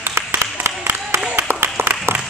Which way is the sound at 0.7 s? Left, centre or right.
Right.